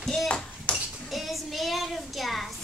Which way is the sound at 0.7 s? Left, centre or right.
Left.